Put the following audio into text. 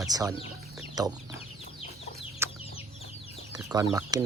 ลาช่อนไปต้ม แต่ก่อนมักกิน